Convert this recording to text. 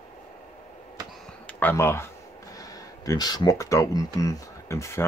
Einmal den Schmock da unten entfernen.